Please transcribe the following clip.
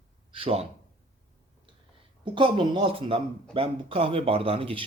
Şu an. Bu kablonun altından ben bu kahve bardağını geçiriyorum.